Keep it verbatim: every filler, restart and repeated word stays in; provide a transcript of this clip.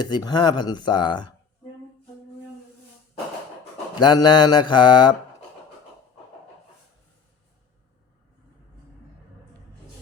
สิบห้าพรรษา ด้านหน้านะครับ